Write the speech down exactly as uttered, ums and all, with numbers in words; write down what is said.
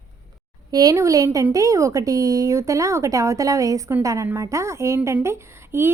ఏనుగులు ఏంటంటే ఒకటి యువతల ఒకటి అవతల వేసుకుంటారనమాట. ఏంటంటే ఈ.